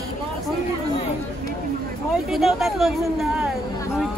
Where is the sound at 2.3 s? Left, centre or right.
Centre.